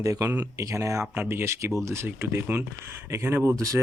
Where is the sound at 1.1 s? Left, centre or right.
Right.